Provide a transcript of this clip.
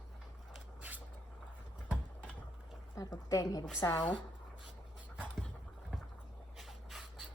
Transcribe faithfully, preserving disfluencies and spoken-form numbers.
ปาดบักแตงให้ลูกสาว